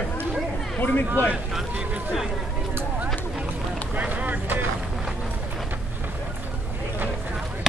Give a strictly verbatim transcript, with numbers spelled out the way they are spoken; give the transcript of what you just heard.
Put him in play.